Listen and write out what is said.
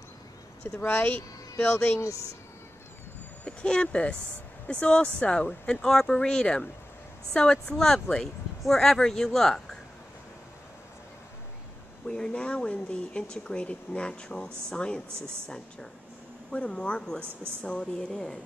To the right, buildings. The campus is also an arboretum, so it's lovely wherever you look. We are now in the Integrated Natural Sciences Center. What a marvelous facility it is.